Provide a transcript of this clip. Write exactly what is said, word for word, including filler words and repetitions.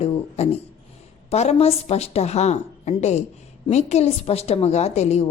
అని. పరమస్పష్ట అంటే మిక్కిలి స్పష్టముగా తెలియ.